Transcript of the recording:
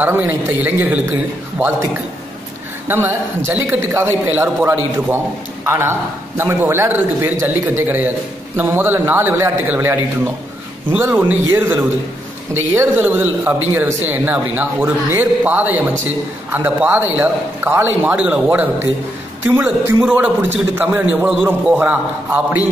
கரம் இணைத்த இளைஞர்களுக்கு வாழ்த்துக்கள். நம்ம ஜல்லிக்கட்டுக்காக இப்போ எல்லாரும் போராடிக்கிட்டு இருக்கோம். ஆனால் நம்ம இப்போ விளையாடுறதுக்கு பேர் ஜல்லிக்கட்டே கிடையாது. நம்ம முதல்ல 4 விளையாட்டுகள் விளையாடிட்டு இருந்தோம். முதல் ஒன்று ஏறுதழுவுதல். இந்த ஏறுதழுவுதல் அப்படிங்கிற விஷயம் என்ன அப்படின்னா, ஒரு நேர் பாதை அமைச்சு அந்த பாதையில் காளை மாடுகளை ஓட விட்டு திமிரோட பிடிச்சிக்கிட்டு தமிழன் எவ்வளோ தூரம் போகிறான்.